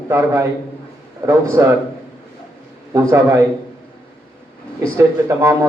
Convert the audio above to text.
मुख्तार भाई, रऊफ सर, मूसा भाई, स्टेज पे तमाम।